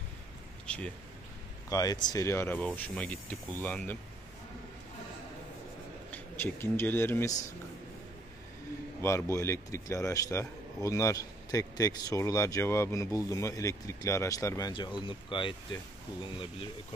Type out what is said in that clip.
İçi gayet seri araba, hoşuma gitti, kullandım. Çekincelerimiz var bu elektrikli araçta. Onlar tek tek sorular cevabını buldu mu elektrikli araçlar bence alınıp gayet de kullanılabilir.